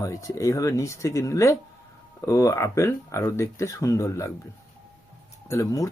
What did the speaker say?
হয়েছে। এইভাবে নিচ থেকে নিলে ও আপেল আরো দেখতে সুন্দর লাগবে। তাহলে।